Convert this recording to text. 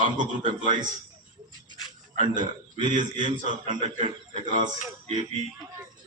Ramco Group employees, and various games are conducted across AP.